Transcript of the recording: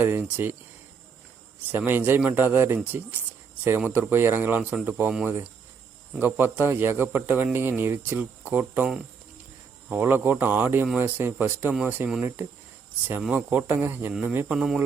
இருந்துச்சு. செம்ம என்ஜாய்மெண்ட்டாக தான் இருந்துச்சு. சரி, முத்தூர் போய் இறங்கலான்னு சொல்லிட்டு போகும்போது அங்கே பார்த்தா ஏகப்பட்ட வண்டிங்க, நெரிச்சல் கூட்டம், அவ்வளோ கூட்டம். ஆடி அமாவாசை ஃபஸ்ட்டு அமாவாசை முன்னிட்டு செம்ம கூட்டங்க, என்னமே பண்ண முடியல.